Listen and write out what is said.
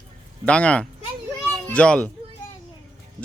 ডাঙা, জল।